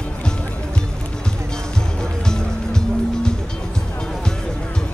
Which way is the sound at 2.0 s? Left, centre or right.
Centre.